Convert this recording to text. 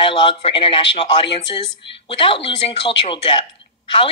Dialogue for international audiences without losing cultural depth.